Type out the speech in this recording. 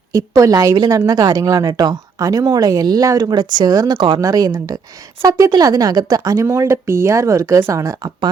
ഇപ്പോൾ ലൈവിൽ നടന്ന കാര്യങ്ങളാണ് കേട്ടോ. അനുമോളെ എല്ലാവരും കൂടെ ചേർന്ന് കോർണർ ചെയ്യുന്നുണ്ട്. സത്യത്തിൽ അതിനകത്ത് അനുമോളുടെ PR വർക്കേഴ്സാണ്.